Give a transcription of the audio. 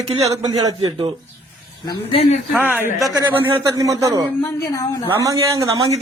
ಇಲ್ಲಿ ಅದಕ್ಕೆ ಬಂದು ಹೇಳತ್ತಿಟ್ಟು. ನಮ್ದೇನ್ ಇರ್ತದೆ? ಹಾ, ಇದ್ದ ಕಡೆ ಬಂದು ಹೇಳ್ತಾರೆ ನಿಮ್ಮಂತವ್ರು. ನಿಮ್ಮಂಗೆ ನಾವು. ನಮ್ಮಂಗೆ ಹೆಂಗ ನಮ್ಮಂಗೆ.